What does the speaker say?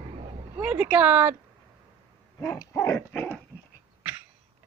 Where's the card?